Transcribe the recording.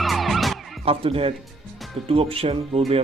After that, the two options will be